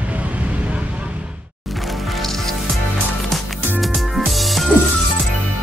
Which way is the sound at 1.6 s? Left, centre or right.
Centre.